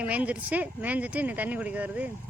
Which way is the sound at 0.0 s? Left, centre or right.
Centre.